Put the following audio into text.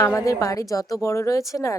আমাদের বাড়ি যত বড় রয়েছে না,